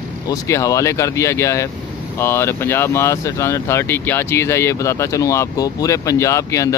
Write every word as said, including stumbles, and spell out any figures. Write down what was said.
उसके हवाले कर दिया गया है। और पंजाब मास ट्रांजिट अथॉरिटी क्या चीज़ है, ये बताता चलूँ आपको। पूरे पंजाब के अंदर।